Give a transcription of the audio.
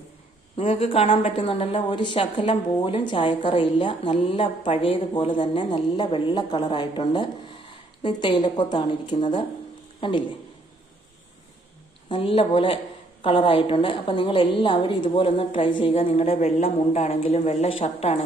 നിങ്ങൾക്ക് കാണാൻ പറ്റുന്നുണ്ടല്ലോ, ഒരു ശകലം പോലും ചായക്കറയില്ല. നല്ല പഴയതുപോലെ തന്നെ നല്ല വെള്ള കളറായിട്ടുണ്ട്. ഇത് തേയിലക്കൊത്താണ് ഇരിക്കുന്നത്, കണ്ടില്ലേ? നല്ല പോലെ കളറായിട്ടുണ്ട്. അപ്പം നിങ്ങളെല്ലാവരും ഇതുപോലൊന്ന് ട്രൈ ചെയ്യുക. നിങ്ങളുടെ വെള്ള മുണ്ടാണെങ്കിലും വെള്ള ഷർട്ടാണെങ്കിലും.